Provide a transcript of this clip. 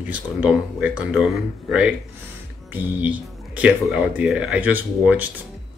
Use condom, wear condom, right? Be careful out there. I just watched.